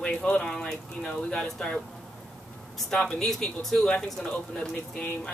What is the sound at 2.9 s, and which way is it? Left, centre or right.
Speech, centre.